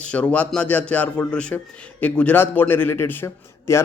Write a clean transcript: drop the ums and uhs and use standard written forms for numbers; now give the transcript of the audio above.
શરૂઆતના જે આ ચાર ફોલ્ડર છે એ ગુજરાત બોર્ડને રિલેટેડ છે. ત્યાર